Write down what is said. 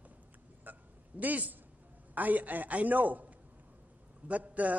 This I know, but.